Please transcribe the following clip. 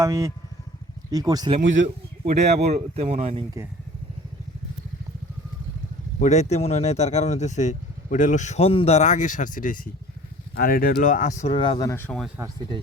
আমি ই করছিলাম, ওই যে ওইটাই আবার তেমন হয় নিকে, ওইটাই তেমন হয় নাই। তার কারণ হইতেছে ওইটা হলো সন্ধ্যার আগে সার ছিটাইছি, আর এটা হলো আসরের আজানের সময় সার ছিটাইছি।